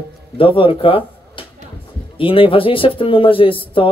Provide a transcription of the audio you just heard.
Do worka. I najważniejsze w tym numerze jest to,